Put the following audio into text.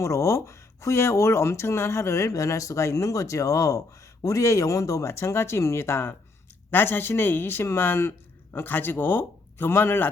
후에 올 엄청난 화를 면할 수가 있는 거죠. 우리의 영혼도 마찬가지입니다. 나 자신의 이기심만 가지고 교만을